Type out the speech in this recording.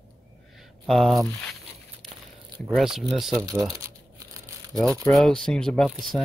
Aggressiveness of the Velcro seems about the same.